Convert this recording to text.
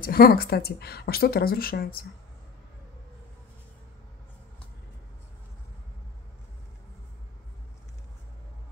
Кстати, а что-то разрушается.